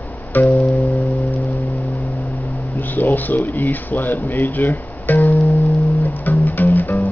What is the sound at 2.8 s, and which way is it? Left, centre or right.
Speech, left.